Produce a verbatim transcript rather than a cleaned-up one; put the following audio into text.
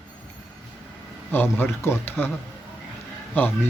আমার কথা আমি।